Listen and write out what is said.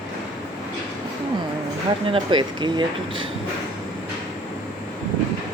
Гарні напитки є тут.